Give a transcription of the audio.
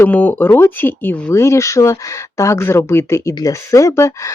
Цьому році і вирішила так зробити і для себе.